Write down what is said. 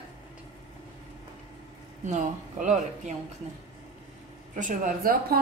No, kolory piękne. Proszę bardzo.